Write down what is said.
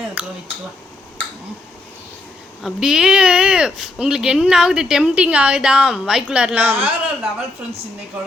அதுக்குள்ள வச்சுக்கலாம். அப்படியே உங்களுக்கு என்ன ஆகுது? டெம்டிங் ஆகுதாம் வாய்க்குள்ளாரெல்லாம். வேற லெவல் ஃப்ரெண்ட்ஸ் இன்னைக்கோட.